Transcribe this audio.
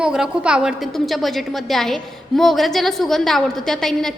मोगरा खूप आवडते, तुमच्या बजेटमध्ये आहे. मोगरा ज्याला सुगंध आवडतो त्या ताईंनी.